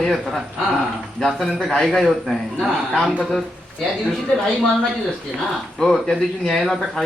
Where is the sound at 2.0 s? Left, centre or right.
Centre.